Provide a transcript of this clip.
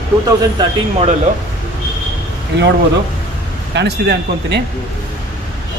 2013 ಮಾಡಲು. ಇಲ್ಲಿ ನೋಡ್ಬೋದು, ಕಾಣಿಸ್ತಿದೆ ಅನ್ಕೊತೀನಿ.